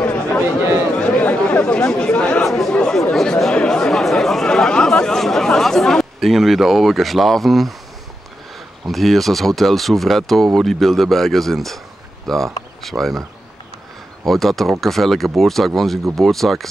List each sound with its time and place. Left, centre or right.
0.0 s chatter: centre
8.8 s speech: centre
14.2 s speech: centre